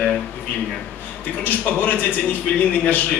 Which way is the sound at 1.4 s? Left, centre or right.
Left.